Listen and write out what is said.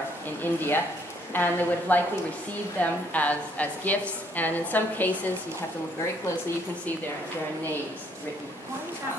In India, and they would likely receive them as gifts, and in some cases, you have to look very closely, you can see their names written. Why is that?